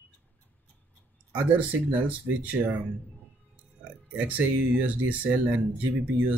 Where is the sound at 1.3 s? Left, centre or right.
Right.